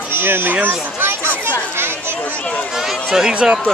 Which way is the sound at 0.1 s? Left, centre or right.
Right.